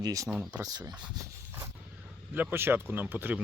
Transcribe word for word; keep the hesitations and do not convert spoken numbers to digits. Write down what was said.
Дійсно воно працює. Для початку нам потрібно.